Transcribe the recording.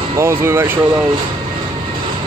As long as we make sure those.